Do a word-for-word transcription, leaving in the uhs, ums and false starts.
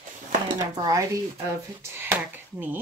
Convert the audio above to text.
in a variety of techniques.